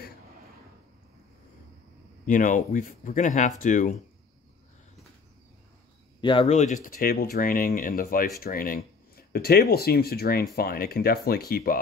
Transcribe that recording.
You know, we're gonna have to, yeah, really just the table draining and the vise draining. The table seems to drain fine. It can definitely keep up.